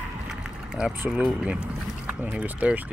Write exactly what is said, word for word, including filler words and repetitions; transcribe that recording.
Absolutely. He was thirsty.